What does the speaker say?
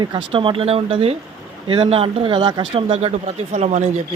కష్టం అట్లనే ఉంటుంది. ఏదన్నా అంటారు కదా, కష్టం తగ్గట్టు ప్రతిఫలం అని చెప్పి.